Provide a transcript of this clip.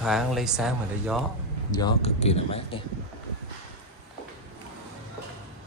Thoáng lấy sáng mà lấy gió, gió cực kỳ là mát nha.